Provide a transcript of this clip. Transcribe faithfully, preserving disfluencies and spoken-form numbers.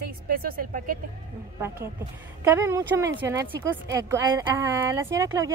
Seis pesos el paquete. Un paquete. Cabe mucho mencionar, chicos, eh, a, a la señora Claudia.